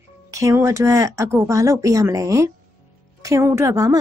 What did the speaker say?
ခင်ဦးအတွက်အကိုဘာလုပ်ပေးရမလဲ။ခင်ဦးအတွက်ဘာမှ